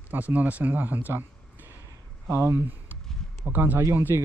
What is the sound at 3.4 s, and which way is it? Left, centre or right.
Speech, right.